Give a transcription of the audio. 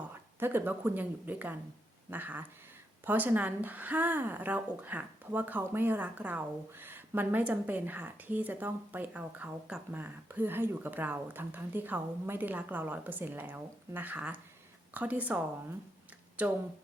อด ถ้าเกิดว่าคุณยังอยู่ด้วยกันนะคะ เพราะฉะนั้นถ้าเราอกหัก เพราะว่าเขาไม่รักเรา มันไม่จำเป็นค่ะที่จะต้องไปเอาเขากลับมาเพื่อให้อยู่กับเราทั้งๆที่เขาไม่ได้รักเรา100%แล้วนะคะ ข้อที่ 2 จง